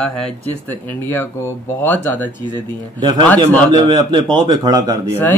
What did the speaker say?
है जिसने इंडिया को बहुत ज्यादा चीजें दी हैं, डिफेंस के मामले में अपने पाँव पे खड़ा कर दिया।